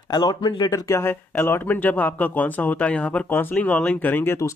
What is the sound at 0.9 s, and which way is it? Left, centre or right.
Speech, left.